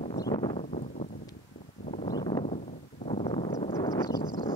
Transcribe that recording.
(no speech)